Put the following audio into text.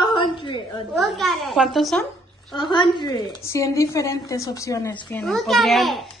100 of Look at it. ¿Cuántos son? 100. 100 diferentes opciones tienen. Look at it.